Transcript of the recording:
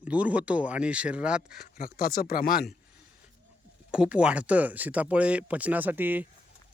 दूर होतो आणि शरीरात रक्ताचं प्रमाण खूप वाढतं. सीताफळे पचनासाठी.